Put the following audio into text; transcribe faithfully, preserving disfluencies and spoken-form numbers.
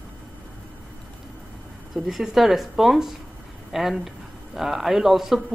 So this is the response, and uh, I will also put